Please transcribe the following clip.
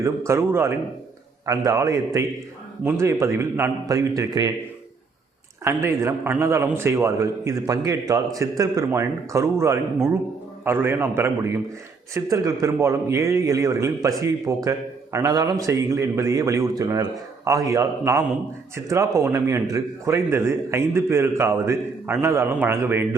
கருவூராரின் அந்த ஆலயத்தை முந்தைய பதிவில் நான் பதிவிட்டிருக்கிறேன். அன்றைய தினம் அன்னதானமும் செய்வார்கள். இது பங்கேற்றால் சித்தர் பெருமானின் கருவூராரின் முழு அருளையும் நாம் பெற முடியும். சித்தர்கள் பெரும்பாலும் ஏழை எளியவர்களின் பசியை போக்க அன்னதானம் செய்யுங்கள் என்பதையே வலியுறுத்தியுள்ளனர். ஆகையால் நாமும் சித்ரா பௌர்ணமி அன்று குறைந்தது 5 பேருக்காவது அன்னதானம் வழங்க வேண்டும்.